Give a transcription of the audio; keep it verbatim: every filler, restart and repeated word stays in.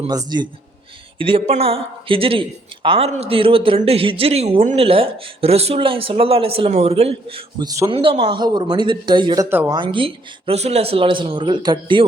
மஸ்ஜித். இது எப்போனா ஹிஜ்ரி ஆறுநூற்றி இருபத்தி ரெண்டு ஹிஜ்ரி ஒன்றில் ரசூலுல்லாஹி ஸல்லல்லாஹு அலைஹி வஸல்லம் அவர்கள் சொந்தமாக ஒரு மனிதர்கிட்ட இடத்தை வாங்கி ரசூலுல்லாஹி ஸல்லல்லாஹு அலைஹி வஸல்லம் அவர்கள் கட்டி.